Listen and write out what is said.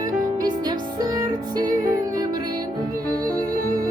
пісня в серці не бринить.